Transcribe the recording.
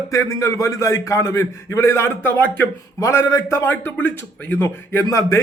നിങ്ങൾ വലുതായി കാണുവിൻ. ഇവിടെ ഇത് അടുത്ത വാക്യം വളരെ വ്യക്തമായിട്ട് വിളിച്ചു പറയുന്നു. എന്നാൽ.